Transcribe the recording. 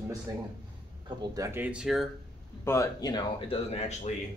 Missing a couple decades here, but you know, it doesn't actually